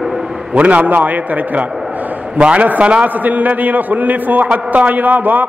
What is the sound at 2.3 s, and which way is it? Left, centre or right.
A man's voice, right.